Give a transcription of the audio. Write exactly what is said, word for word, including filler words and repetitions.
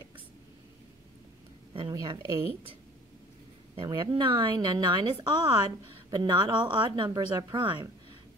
Then we have eight. Then we have nine. Now nine is odd, but not all odd numbers are prime.